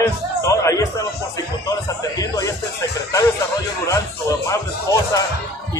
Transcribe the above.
Ahí están los porcicultores atendiendo, ahí está el secretario de Desarrollo Rural, su amable esposa y